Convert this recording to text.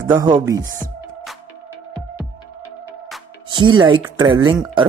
The hobbies. She liked traveling.